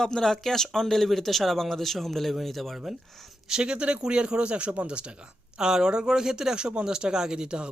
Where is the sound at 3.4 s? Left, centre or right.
Right.